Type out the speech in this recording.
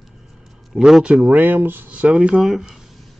Littleton Rams, 75.